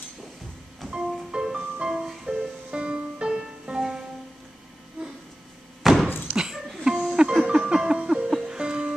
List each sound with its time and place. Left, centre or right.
0.8 s music: centre
2.7 s music: right
5.8 s thunk: centre
6.3 s music: centre
8.5 s music: centre